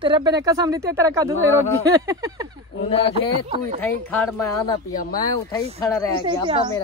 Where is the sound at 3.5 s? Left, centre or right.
Right.